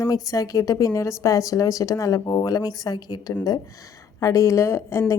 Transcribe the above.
Mix ആക്കിയിട്ട് പിന്നെ ഒരു സ്പാച്ചുല വെച്ചിട്ട് നല്ലപോലെ മിക്സ് ആക്കിയിട്ടുണ്ട്. അടിയിൽ എന്തെങ്കിലും.